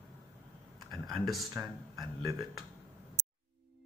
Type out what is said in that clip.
And understand and live it.